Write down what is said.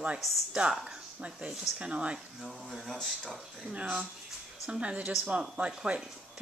Like stuck, like they just kind of like. No, they're not stuck. They No. Sometimes they just won't like quite.